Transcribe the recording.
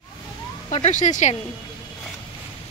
Photo session.